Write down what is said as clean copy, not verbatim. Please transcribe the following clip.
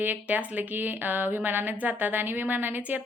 एकटे असले की विमानानेच जातात आणि विमानानेच येतात.